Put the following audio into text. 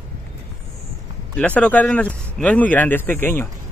Lázaro Cárdenas no es muy grande, es pequeño.